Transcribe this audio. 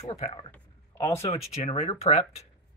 Shore power. Also, it's generator prepped.